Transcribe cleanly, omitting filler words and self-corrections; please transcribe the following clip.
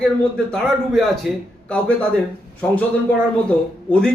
এর মধ্যে তারা ডুবে আছে, কাউকে তাদের সংশোধন করার মতো অধিকার।